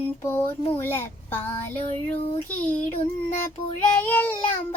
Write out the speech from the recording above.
പോർമുലപ്പാലൊഴുകിയിടുന്ന പുഴയെല്ലാം.